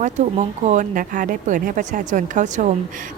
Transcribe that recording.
วัตถุมงคลนะคะ ได้เปิดให้ประชาชนเข้าชม